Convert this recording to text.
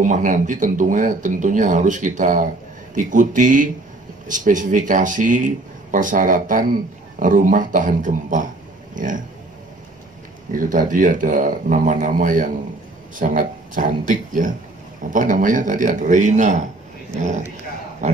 Rumah nanti tentunya harus kita ikuti spesifikasi persyaratan rumah tahan gempa ya. Itu tadi ada nama-nama yang sangat cantik ya. Apa namanya tadi, ada Reina ya.